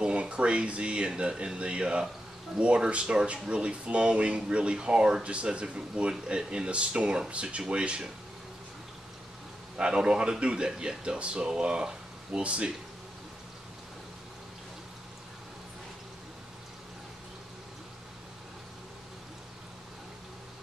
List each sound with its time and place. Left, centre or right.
0.0 s speech: right
9.8 s speech: centre